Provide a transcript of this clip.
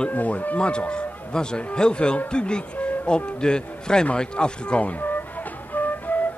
Mooi, maar toch was er heel veel publiek op de Vrijmarkt afgekomen.